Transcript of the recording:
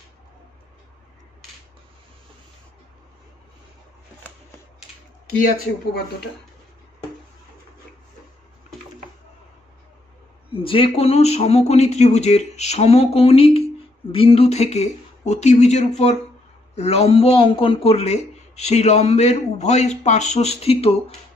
কি আছে উপপাদ্যটা? যে কোনো সমকোণী ত্রিভুজের সমকৌণিক বিন্দু থেকে অতিভুজের উপর লম্ব অঙ্কন করলে সেই লম্বের উভয় পার্শ্বস্থিত